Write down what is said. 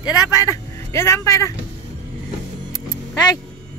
Dia dapat dah. Dia sampai dah. Hai.